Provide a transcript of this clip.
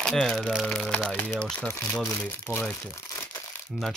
E, da, i evo šta smo dobili, pogledajte. Znači,